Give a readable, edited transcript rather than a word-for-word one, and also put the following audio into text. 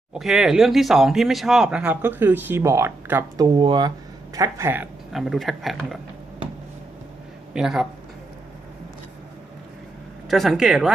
โอเค เรื่องที่ 2 ที่ไม่ชอบนะครับ ก็คือคีย์บอร์ดกับตัว trackpad มาดู trackpad กันก่อน นี่นะครับ จะสังเกตว่า